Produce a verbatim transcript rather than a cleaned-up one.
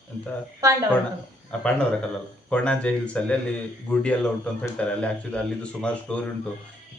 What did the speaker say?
ಎಂತ? ಪಾಂಡವರ. ಕೊಣ ಆ, ಪಾಂಡವರ ಕಲ್ಲಲ್ಲ, ಕೊಣಾಜೆ ಹಿಲ್ಸ್ ಅಲ್ಲಿ. ಅಲ್ಲಿ ಗುಡಿ ಎಲ್ಲ ಉಂಟು ಅಂತ ಹೇಳ್ತಾರೆ. ಅಲ್ಲಿ ಆಕ್ಚುಲಿ ಅಲ್ಲಿದ್ದು ಸುಮಾರು ಸ್ಟೋರಿ ಉಂಟು.